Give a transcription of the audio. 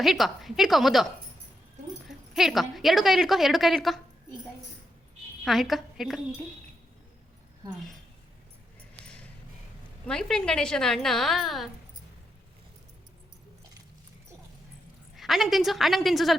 ಹಿಡ್ಕೊ ಹಿಡ್ಕೊ ಮುದ್ದು, ಹಿಡ್ಕೊ. ಎರಡು ಕೈಲಿ ಹಿಡ್ಕೊ, ಎರಡು ಕೈಲಿ ಹಿಡ್ಕೊ. ಹಾಂ, ಹಿಡ್ಕೊ ಹಿಡ್ಕೊ. My friend ಗಣೇಶನ ಅಣ್ಣ. ಅಣ್ಣಂಗೆ ತಿನ್ಸು, ಅಣ್ಣಂಗೆ ತಿನ್ಸು ಸ್ವಲ್ಪ.